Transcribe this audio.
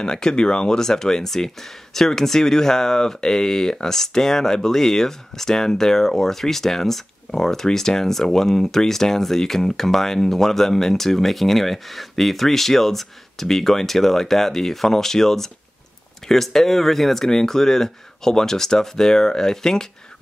I could be wrong, we'll just have to wait and see. So here we can see we do have a stand, I believe, a stand there, or three stands, or three stands, or 1, 3 stands that you can combine one of them into making anyway. The three shields to be going together like that, the funnel shields. Here's everything that's going to be included, whole bunch of stuff there. I think